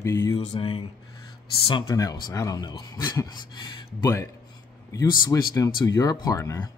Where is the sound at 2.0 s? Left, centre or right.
Left.